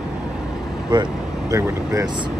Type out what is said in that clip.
But they were the best.